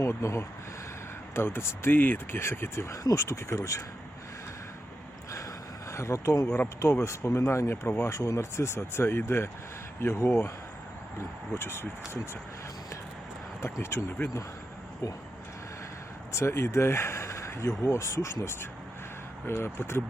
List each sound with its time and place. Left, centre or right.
0.0 s speech: left
5.9 s speech: left
8.1 s speech: left
13.6 s speech: left
16.3 s speech: left
19.5 s speech: left